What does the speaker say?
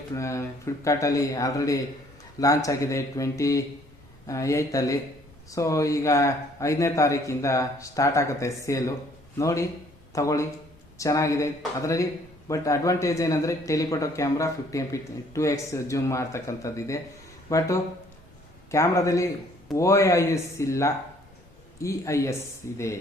ಫ್ಲಿಪ್ಕಾರ್ಟಲ್ಲಿ already launch ಆಗಿದೆ 28ಅಲ್ಲಿ. So ಈಗ 5ನೇ ತಾರೀಕಿಂದ ಸ್ಟಾರ್ಟ್ ಆಗುತ್ತೆ ಸೇಲು. ನೋಡಿ, ತಗೊಳ್ಳಿ, ಚೆನ್ನಾಗಿದೆ ಅದರಲ್ಲಿ. ಬಟ್ ಅಡ್ವಾಂಟೇಜ್ ಏನಂದರೆ telephoto camera 50 MP 2x zoom ಮಾಡ್ತಕ್ಕಂಥದ್ದಿದೆ. But ಕ್ಯಾಮ್ರಾದಲ್ಲಿ OIS ಇಲ್ಲ, EIS ಇದೆ.